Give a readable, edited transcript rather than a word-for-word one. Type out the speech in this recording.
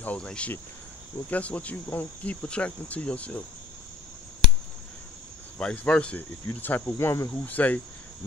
Hoes ain't shit. Well, guess what you gonna keep attracting to yourself? Vice versa. If you the type of woman who say,